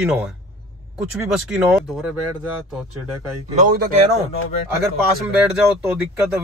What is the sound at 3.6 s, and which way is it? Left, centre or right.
Speech, right.